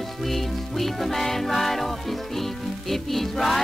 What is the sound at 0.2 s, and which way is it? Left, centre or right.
Music, centre.